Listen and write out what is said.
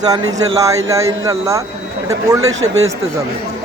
জানি যে লা ইলাহা ইল্লাল্লাহ, এটা পড়লে সে বেহেশতে যাবে।